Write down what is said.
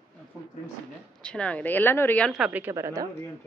Full prints ಇದೆ. ಚೆನ್ನಾಗಿದೆ. ಎಲ್ಲಾನು ರಿಯಾನ್ ಫ್ಯಾಬ್ರಿಕ್ ಬರೋದು. ರಿಯಾನ್.